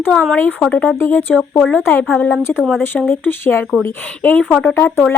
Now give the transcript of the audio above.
তো আমার এই ফটোটার দিকে চোখ পড়লো, তাই ভাবলাম যে তোমাদের সঙ্গে একটু শেয়ার করি। এই ফটোটা তোলা।